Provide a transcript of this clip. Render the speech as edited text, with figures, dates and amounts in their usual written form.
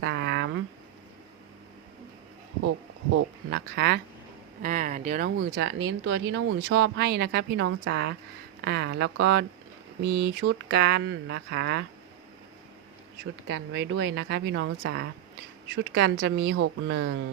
3 6 6 นะคะ เดี๋ยวน้องหวึงจะเน้นตัวที่น้องหวึงชอบให้นะคะ พี่น้องจ๋า แล้วก็ มีชุดกันนะคะ ชุดกันไว้ด้วยนะคะ พี่น้องจ๋า ชุดกันจะมี61